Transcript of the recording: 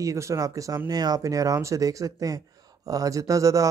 ये क्वेश्चन आपके सामने है, आप इन्हें आराम से देख सकते हैं। जितना ज़्यादा।